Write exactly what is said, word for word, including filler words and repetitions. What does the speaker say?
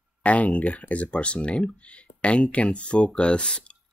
Ang is a person name. Ang can focus.